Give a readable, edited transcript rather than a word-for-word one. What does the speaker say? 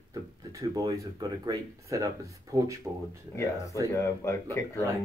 The two boys have got a great setup with porch board. Yeah, it's like a kick drum.